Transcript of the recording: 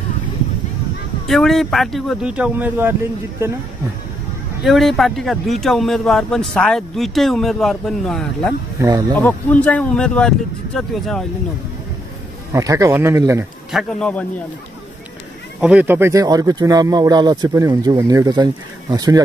एउटै पार्टीको दुईटा उम्मेदवारले पनि जित्दैन, एउटै पार्टीका दुईटा उम्मेदवार पनि सायद दुईटै उम्मेदवार पनि नहार्लान्। अब कुन चाहिँ उम्मेदवारले जित्छ त्यो चाहिँ अहिले नभन्नु, ठ्याक्क भन्न मिल्दैन, ठ्याक्क नभनिहाल्नु। अब यो तपाईँ चाहिँ अर्को चुनावमा वडा अध्यक्ष पनि हुन्छु भन्ने एउटा चाहिँ सुनिरहेको।